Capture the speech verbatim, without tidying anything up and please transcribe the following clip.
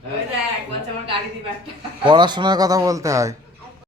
ওই দেখ, বলছে আমার গাড়ি দিবে একটা। পড়াশোনার কথা বলতে হয়।